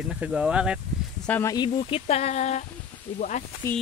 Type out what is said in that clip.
Ke Gua Walet sama ibu kita, Ibu Asti.